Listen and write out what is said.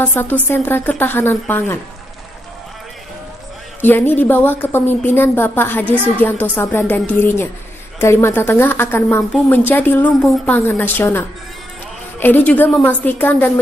Satu sentra ketahanan pangan, yakni di bawah kepemimpinan Bapak Haji Sugianto Sabran dan dirinya, Kalimantan Tengah akan mampu menjadi lumbung pangan nasional. Edi juga memastikan dan